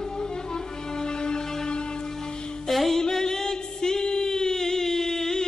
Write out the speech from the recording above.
Ey meleksi.